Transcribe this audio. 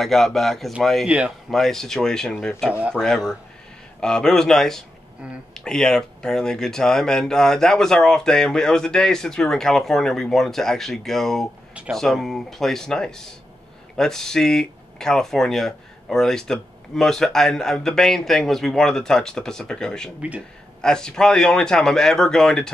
I got back because my situation took forever. But it was nice. Mm-hmm. He had apparently a good time, and that was our off day. And it was the day since we were in California, we wanted to actually go to someplace nice. Let's see California, or at least the most. And the main thing was we wanted to touch the Pacific Ocean. We did. That's probably the only time I'm ever going to